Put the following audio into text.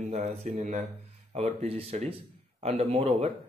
seen in our PG studies. And moreover,